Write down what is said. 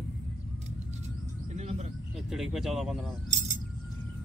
کنے نمبر؟ ایتھے ڈگ پیا 14 15۔